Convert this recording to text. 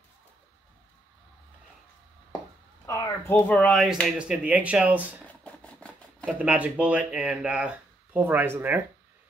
Are pulverized. I just did the eggshells, got the magic bullet and pulverized them there.